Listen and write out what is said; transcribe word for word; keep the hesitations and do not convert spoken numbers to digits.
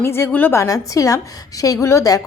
আমি যেগুলো বানাচ্ছিলাম সেইগুলো দেখো।